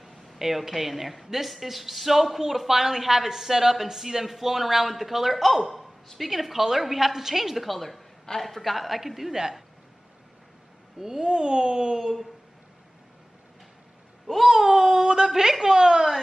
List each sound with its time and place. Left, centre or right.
0.0 s a woman's voice: centre
7.7 s a man's voice: centre
9.3 s a man's voice: centre
11.0 s speech: right
14.2 s a man's voice: centre
14.8 s speech: right